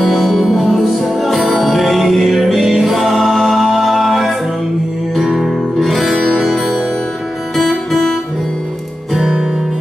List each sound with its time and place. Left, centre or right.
0.0 s music: centre
5.2 s music: centre
5.5 s music: centre
7.5 s music: centre
9.2 s music: right